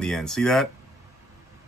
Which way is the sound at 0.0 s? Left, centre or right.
Centre.